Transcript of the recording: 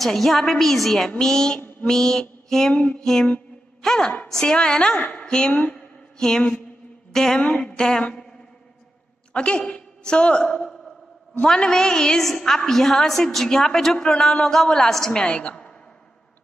अच्छा, यहाँ पे भी इजी है, मी मी, हिम हिम, है ना, सेम आया ना, him him, them them. Okay, so one way is आप यहाँ से, यहाँ पे जो प्रोनाउन होगा वो लास्ट में आएगा।